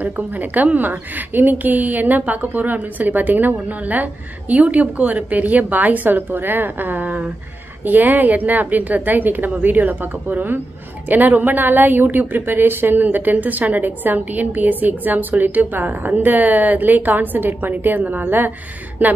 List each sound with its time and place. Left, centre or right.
0.0 s a woman's voice: right